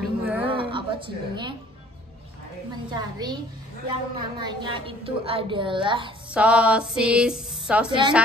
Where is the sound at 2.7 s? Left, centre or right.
Centre.